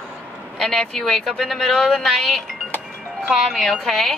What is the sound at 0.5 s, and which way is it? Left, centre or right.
Speech, centre.